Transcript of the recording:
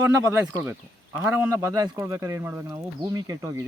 ಬದಲಾಯಿಸ್ಕೊಳ್ಬೇಕು. ಆಹಾರವನ್ನು ಬದಲಾಯಿಸ್ಕೊಳ್ಬೇಕಾದ್ರೆ ಏನು ಮಾಡ್ಬೇಕು ನಾವು? ಭೂಮಿ ಕೆಟ್ಟೋಗಿದೆ.